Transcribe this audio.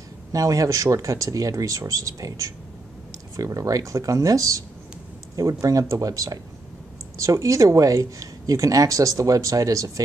Now we have a shortcut to the EdResources page. If we were to right-click on this, it would bring up the website. So either way, you can access the website as a